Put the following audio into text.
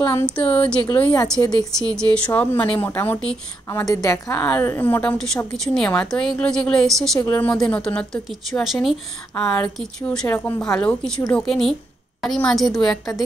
তো যেগুলোই আছে দেখছি যে সব মানে মোটামুটি আমাদের দেখা আর মোটামুটি সব কিছু নেওয়া। তো এগুলো যেগুলো এসছে সেগুলোর মধ্যে নতুনত্ব কিচ্ছু আসেনি, আর কিছু সেরকম ভালোও কিছু ঢোকেনি। তারই মাঝে দু একটা।